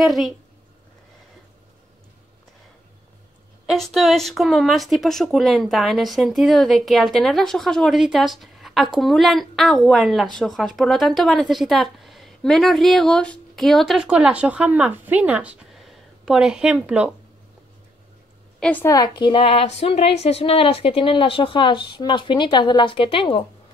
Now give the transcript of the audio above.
Cherry. Esto es como más tipo suculenta, en el sentido de que al tener las hojas gorditas acumulan agua en las hojas, por lo tanto va a necesitar menos riegos que otras con las hojas más finas. Por ejemplo, esta de aquí, la Sunrise, es una de las que tienen las hojas más finitas de las que tengo.